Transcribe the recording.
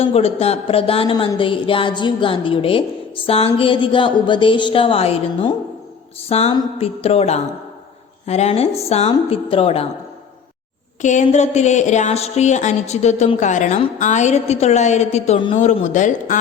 കൊടുത്ത പ്രധാനമന്ത്രി രാജീവ് ഗാന്ധിയുടെ സാങ്കേതിക ഉപദേഷ്ടാവായിരുന്നു സാം പിത്രോഡ. ആരാണ്? സാം പിത്രോഡ. കേന്ദ്രത്തിലെ രാഷ്ട്രീയ അനിശ്ചിതത്വം കാരണം 1990 മുതൽ